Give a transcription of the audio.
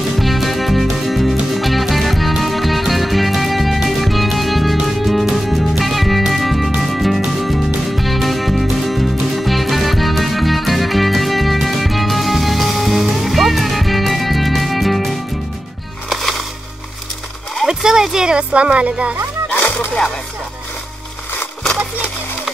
Вы целое дерево сломали, да? Да, она трухлявая все.